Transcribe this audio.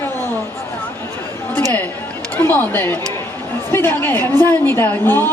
어떻게 한번 네 스피드하게. 감사합니다, 언니.